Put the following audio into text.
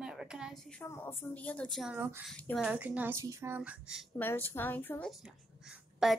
Might recognize me from, or from the other channel you might recognize me from. You might recognize me from this channel. But